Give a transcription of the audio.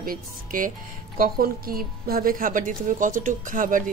র্যাবিটসকে কখন কিভাবে খাবার দিতে হবে, কতটুকু খাবার।